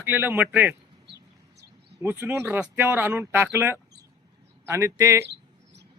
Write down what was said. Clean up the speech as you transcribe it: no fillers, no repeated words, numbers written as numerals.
टाकलेलं मटेरियल उचलून रस्त्यावर आणून टाकलं आणि ते.